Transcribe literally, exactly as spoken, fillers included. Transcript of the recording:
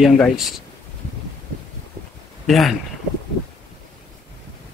Yan guys. Yan.